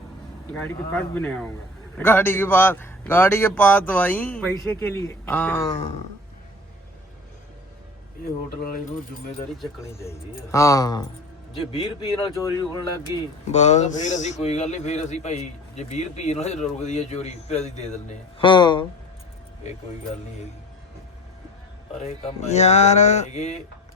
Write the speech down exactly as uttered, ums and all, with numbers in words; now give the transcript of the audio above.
गाड़ी के पास भी नहीं आऊंगा। गाड़ी के पास, गाड़ी के पास तो आई। पैसे के लिए। हाँ। ਇਹ ਹੋਟਲ ਵਾਲੇ ਨੂੰ ਜ਼ਿੰਮੇਵਾਰੀ ਚੱਕਣੀ ਚਾਹੀਦੀ ਹੈ। हाँ। ਜੇ ਵੀਹ ਰੁਪਏ ਨਾਲ ਚੋਰੀ ਰੁਕਣ ਲੱਗ ਗਈ ਤਾਂ बस। ਫੇਰ ਅਸੀਂ ਕੋਈ ਗੱਲ ਨਹੀਂ, ਫੇਰ ਅਸੀਂ ਭਾਈ ਜੇ ਵੀਹ ਰੁਪਏ ਨਾਲ ਰੁਕਦੀ ਹੈ ਚੋਰੀ, ਫਿਰ ਅਸੀਂ ਦੇ ਦਿੰਦੇ ਹਾਂ। हाँ। ਇਹ ਕੋਈ ਗੱਲ ਨਹੀਂ ਹੈਗੀ, ਪਰ ਇਹ ਕੰਮ ਐਂ ਯਾਰ। ਹੈਗੇ।